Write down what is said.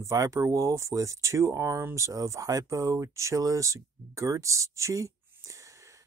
Viperwolf with two arms of Hypochilus gertschi.